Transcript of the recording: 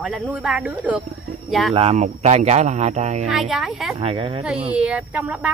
Gọi là nuôi ba đứa được. Dạ. Là một trai một gái là hai trai? Hai gái hết. Hai gái hết. Thì trong đó.